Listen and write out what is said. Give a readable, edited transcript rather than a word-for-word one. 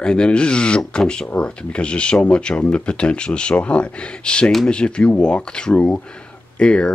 And then it comes to earth because there's so much of them, the potential is so high. Same as if you walk through air.